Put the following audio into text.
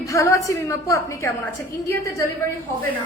ভালো আছি মিমাপু, আপনি কেমন আছেন? ইন্ডিয়াতে ডেলিভারি হবে না।